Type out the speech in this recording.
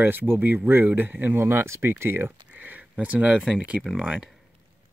Will be rude and will not speak to you. That's another thing to keep in mind.